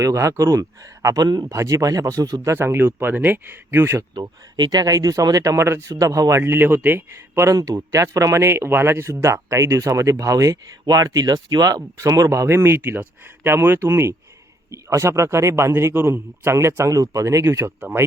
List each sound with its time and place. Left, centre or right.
0.0 s a man's voice: right
1.0 s speech: right
1.5 s speech: right
2.4 s speech: right
4.1 s a man's voice: right
6.4 s speech: right
7.4 s a man's voice: right
10.8 s a man's voice: right
17.8 s speech: right